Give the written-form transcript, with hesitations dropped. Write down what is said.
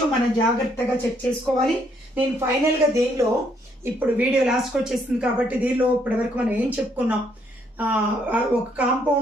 మనం జాగ్రత్తగా చెక్ చేసుకోవాలి. నేను ఫైనల్గా దీనిలో ఇప్పుడు వీడియో లాస్ట్కి వచ్చేసింది కాబట్టి దీనిలో ఇప్పటి వరకు మనం ఏం చెప్పుకున్నాం, ఒక కాంపౌండ్.